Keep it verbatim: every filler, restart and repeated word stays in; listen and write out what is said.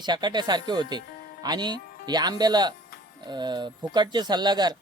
शकाट्यासारखे होते आणि या आंब्याला अ, फुकटचे सल्लागार.